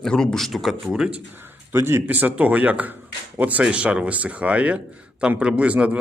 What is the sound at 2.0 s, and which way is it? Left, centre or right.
Speech, right.